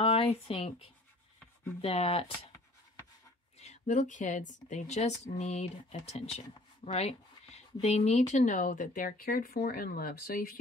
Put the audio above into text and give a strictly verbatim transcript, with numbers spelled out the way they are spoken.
I think that little kids, they just need attention, right? They need to know that they're cared for and loved. So if